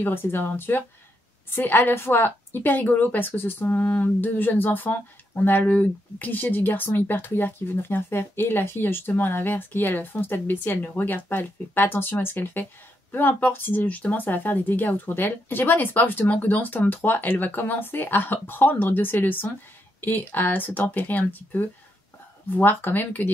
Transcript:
Ses aventures. C'est à la fois hyper rigolo parce que ce sont deux jeunes enfants. On a le cliché du garçon hyper trouillard qui veut ne rien faire et la fille justement à l'inverse qui elle fonce tête baissée, elle ne regarde pas, elle fait pas attention à ce qu'elle fait. Peu importe si justement ça va faire des dégâts autour d'elle. J'ai bon espoir justement que dans ce tome 3, elle va commencer à prendre de ses leçons et à se tempérer un petit peu, voir quand même que des